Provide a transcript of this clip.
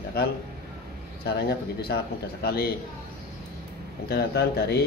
Ya kan? Caranya begitu, sangat mudah sekali. Internetan dari